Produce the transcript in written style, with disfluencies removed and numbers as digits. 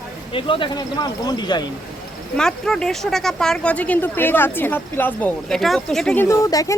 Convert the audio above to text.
এগুলো দেখেন একদম আনকমন ডিজাইন। মাত্র 150 টাকা পার গজে কিন্তু পেয়ে যাচ্ছেন। হাত প্লাস বহর। দেখেন কত এটা কিন্তু দেখেন।